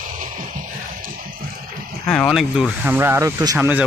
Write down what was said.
হ্যাঁ, অনেক দূর, আমরা আরও একটু সামনে যাব।